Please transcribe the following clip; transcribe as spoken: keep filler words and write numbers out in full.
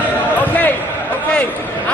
Okay, okay.